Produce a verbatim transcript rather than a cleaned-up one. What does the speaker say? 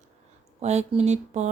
কয়েক মিনিট পর।